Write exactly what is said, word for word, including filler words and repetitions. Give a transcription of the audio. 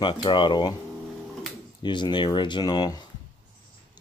My throttle using the original.